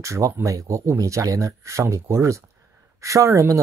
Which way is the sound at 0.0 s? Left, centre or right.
Right.